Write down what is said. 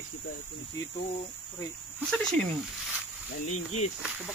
Di situ, Ri. Masa di sini? Dan linggis. Coba.